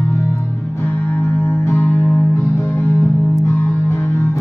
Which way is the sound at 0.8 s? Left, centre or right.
Left.